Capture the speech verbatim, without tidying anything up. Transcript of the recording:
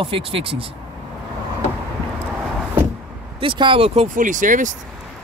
Fix fixings. This car will come fully serviced.